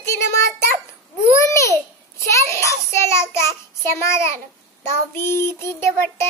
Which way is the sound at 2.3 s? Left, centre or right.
Left.